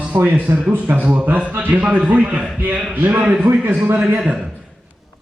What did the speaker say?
Swoje serduszka złote. My mamy dwójkę. My mamy dwójkę z numerem 1.